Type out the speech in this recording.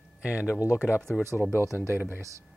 And it will look it up through its little built-in database.